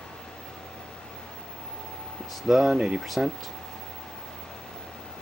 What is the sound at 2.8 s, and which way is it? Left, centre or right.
Speech, centre.